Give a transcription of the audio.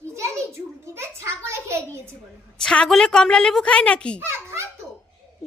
কি জানি, ঝুমকিদের ছাগলে খেয়ে দিয়েছে মনে হয়। ছাগলে কমলা লেবু খায় নাকি? হ্যাঁ, খায় তো।